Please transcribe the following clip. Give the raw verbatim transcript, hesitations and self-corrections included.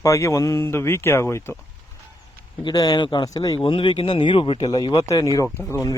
ಆಗಿ ಒಂದು ವೀಕೆ ಆಗೋಯ್ತು. ಗಿಡ ಏನು ಕಾಣಿಸ್ತಿಲ್ಲ. ಈಗ ಒಂದು ವೀಕಿಂದ ನೀರು ಬಿಟ್ಟಿಲ್ಲ. ಇವತ್ತೇ ನೀರು ಹೋಗ್ತಾ ಇರೋದು ಒಂದು.